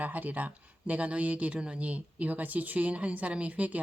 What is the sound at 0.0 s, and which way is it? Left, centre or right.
Speech, right.